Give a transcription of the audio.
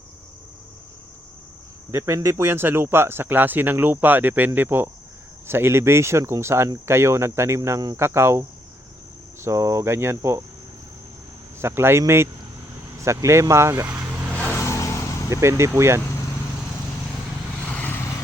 Depende po yan sa lupa, sa klase ng lupa, depende po sa elevation kung saan kayo nagtanim ng kakao. So, ganyan po. Sa climate, sa klima, depende po yan.